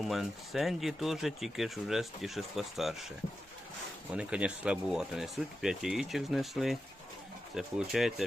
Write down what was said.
Сенді теж, тільки ж вже ті, що постарше. Вони, звісно, слабувато несуть, 5 яєчок знесли. Це виходить.